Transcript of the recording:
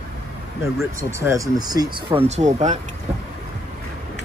No rips or tears in the seats, front or back.